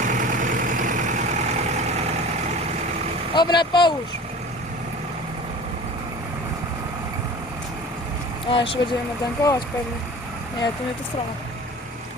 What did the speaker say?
Dobra, połóż. A, jeszcze będziemy tankować pewnie. Nie, to nie ta strona.